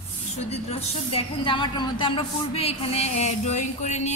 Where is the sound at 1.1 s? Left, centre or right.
Centre.